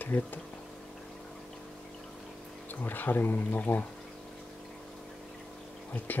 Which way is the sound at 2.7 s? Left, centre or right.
Left.